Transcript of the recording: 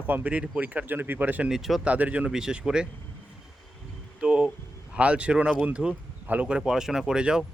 Competitive পরীক্ষার জন্য preparation নিচ্ছ তাদের জন্য বিশেষ করে। তো হাল ছেড়ো না বন্ধু, ভালো করে পড়াশোনা করে যাও।